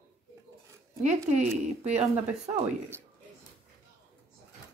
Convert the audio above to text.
Y este anda pesado.